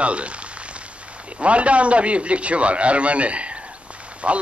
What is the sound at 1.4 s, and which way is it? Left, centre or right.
A man's voice, right.